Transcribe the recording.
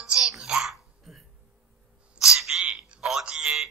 문제입니다. 집이 어디에